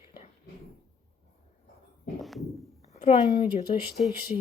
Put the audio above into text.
Prime Video'da işte eksi.